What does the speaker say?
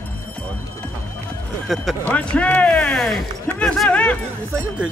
화이팅! 힘내세요, 힘!